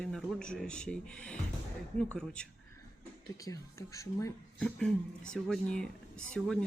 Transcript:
Народжує ще й. Ну, коротше, таке. Так що ми сьогодні.